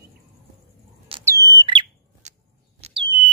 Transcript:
(no speech)